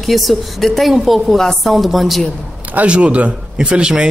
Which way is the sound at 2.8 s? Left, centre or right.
Right.